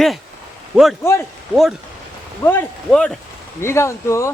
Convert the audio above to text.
ओढ. गोड. ओढ. गोड. ओढ. मी काय म्हणतो?